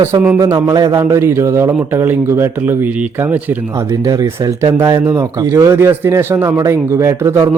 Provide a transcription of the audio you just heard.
ദിവസം മുമ്പ് നമ്മൾ ഏതാണ്ട് ഒരു 20ഓളം മുട്ടകൾ ഇൻക്യുബേറ്ററിൽ വിരിയിക്കാൻ വെച്ചിരുന്നു. അതിന്റെ റിസൾട്ട് എന്തായെന്ന് നോക്കാം. 20 ദിവസത്തിന് ശേഷം നമ്മുടെ ഇൻക്യുബേറ്റർ തുറന്നു.